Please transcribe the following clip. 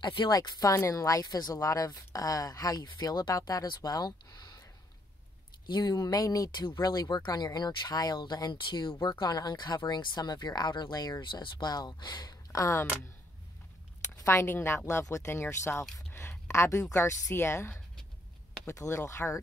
I feel like fun in life is a lot of how you feel about that as well. You may need to really work on your inner child and to work on uncovering some of your outer layers as well. Finding that love within yourself. Abu Garcia with a little heart.